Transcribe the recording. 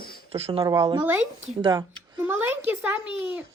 То, що нарвали. Маленькі? Да. Ну, маленькі самі.